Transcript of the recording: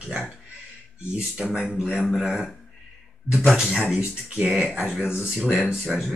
E isso também me lembra de partilhar isto, que é às vezes o silêncio, às